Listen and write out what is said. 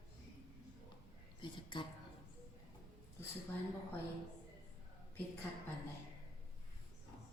ไปจะกัด รู้สึกว่ามันบ่ค่อยเผ็ดคักปานใด